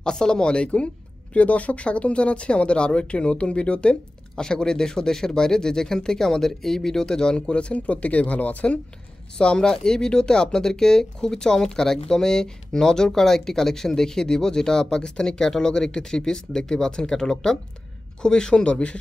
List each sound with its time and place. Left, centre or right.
0.0 s speech: centre
1.3 s speech: left
3.9 s speech: centre; by 8.6 s left
9.4 s speech: left